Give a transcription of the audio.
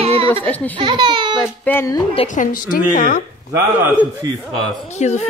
Nee, du hast echt nicht viel gekriegt, weil Ben, der kleine Stinker. Nee, Sarah ist ein Vielfraß. Hier so viel.